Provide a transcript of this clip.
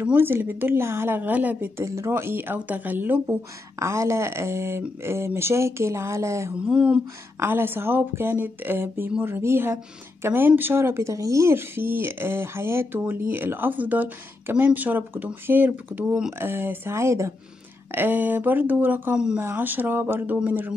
الرموز اللي بتدل على غلبة الرائي أو تغلبه على مشاكل، على هموم، على صعاب كانت بيمر بيها. كمان بشارة بتغيير في حياته للأفضل، كمان بشارة بقدوم خير، بقدوم سعادة. برضو رقم 10 برضو من الرموز.